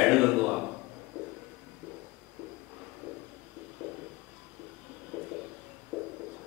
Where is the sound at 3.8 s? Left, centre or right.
Centre.